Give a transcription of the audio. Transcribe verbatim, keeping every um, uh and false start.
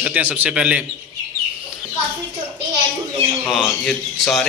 करते हैं सबसे पहले। काफी छोटे हैं। हाँ, ये सारे।